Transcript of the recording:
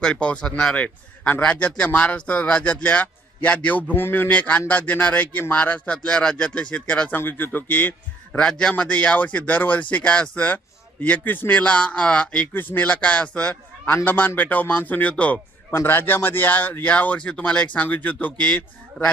पाऊस असणार आहे. आणि राज्यातल्या, महाराष्ट्र राज्यातल्या या देवभूमीहून एक अंदाज देणार आहे की महाराष्ट्रातल्या राज्यातल्या शेतकऱ्याला सांगू इच्छितो की राज्यामध्ये यावर्षी दरवर्षी काय असतं, 21 मेला काय असतं, अंदमान बेटावर मान्सून येतो. पण राज्यामध्ये या वर्षी तुम्हाला एक सांगू इच्छितो की.